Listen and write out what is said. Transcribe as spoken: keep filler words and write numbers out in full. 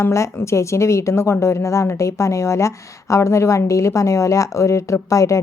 നമ്മളെ ചേച്ചീന്റെ വീട്ടിൽ നിന്ന് കൊണ്ടുവരുന്നതാണ് കേട്ടോ ഈ പനയോല. അവിടെ നിന്നൊരു വണ്ടിയിൽ പനയോല ഒരു ട്രിപ്പായിട്ട്.